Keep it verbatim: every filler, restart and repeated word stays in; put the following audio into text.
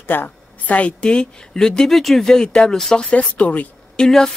Ça a été le début d'une véritable success story. Il lui a